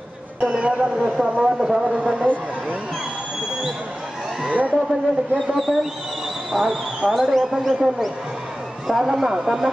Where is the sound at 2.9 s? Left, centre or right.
Centre.